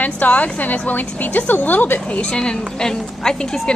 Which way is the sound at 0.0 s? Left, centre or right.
Left.